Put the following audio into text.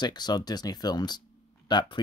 Six of Disney films that